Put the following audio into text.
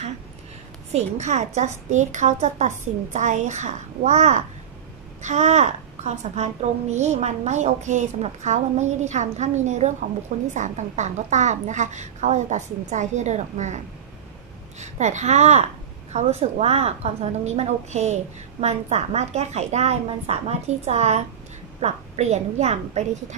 สิงห์ค่ะ Justice เขาจะตัดสินใจค่ะว่า ถ้าความสัมพันธ์ตรงนี้มันไม่โอเคสำหรับเขา มันไม่ยุติธรรม ถ้ามีในเรื่องของบุคคลที่ 3 ต่างๆ ก็ตามนะคะ เขาจะตัดสินใจที่จะเดินออกมา แต่ถ้าเขารู้สึกว่าความสัมพันธ์ตรงนี้มันโอเค มันสามารถแก้ไขได้ มันสามารถที่จะ ปรับเปลี่ยนทุกอย่างไปในทิศ